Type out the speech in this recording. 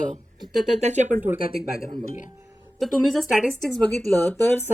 तर त्याची आपण थोडक्यात एक बॅकग्राऊंड बघूया. तर तुम्ही जर स्टॅटिस्टिक्स बघितलं तर.